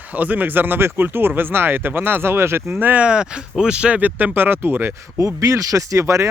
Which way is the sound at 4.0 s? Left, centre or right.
Right.